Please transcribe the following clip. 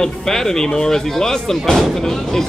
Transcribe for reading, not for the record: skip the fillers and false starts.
Fat anymore, as he's lost some pounds and is